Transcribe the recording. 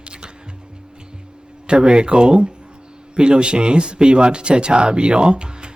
Double quote ပြီးလို့ရှိရင် space bar တစ်ချက်ချပြီးတော့။